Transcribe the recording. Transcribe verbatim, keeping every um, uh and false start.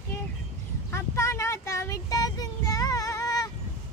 அப்பா நாத்தா விட்டதுங்க.